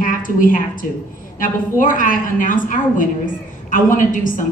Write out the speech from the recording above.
Have to, we have to. Now, before I announce our winners, I want to do something.